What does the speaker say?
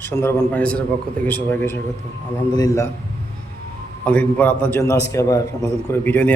সুন্দরবন ফার্নিচারের পক্ষ থেকে সবাইকে স্বাগত। আলহামদুলিল্লাহ, অনেকদিন পর আপনার জন্য আজকে আবার নতুন করে ভিডিও নিয়ে।